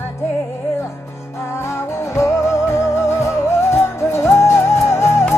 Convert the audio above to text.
Dale, I will wander.